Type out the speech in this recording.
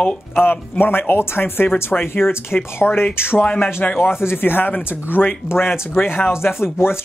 One of my all-time favorites right here, it's Cape Heartache. Try Imaginary Authors if you haven't. It's a great brand. It's a great house. Definitely worth